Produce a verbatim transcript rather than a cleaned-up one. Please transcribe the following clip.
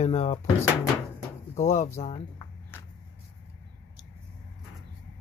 And uh, put some gloves on.